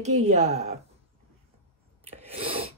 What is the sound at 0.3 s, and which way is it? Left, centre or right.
Speech, right.